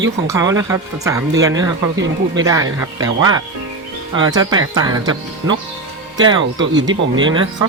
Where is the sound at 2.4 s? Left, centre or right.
Centre.